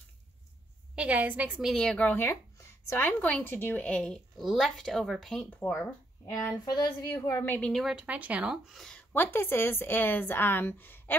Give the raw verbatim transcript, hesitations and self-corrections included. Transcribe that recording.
Hey guys, Mixed Media Girl here. So I'm going to do a leftover paint pour. And for those of you who are maybe newer to my channel, what this is is um,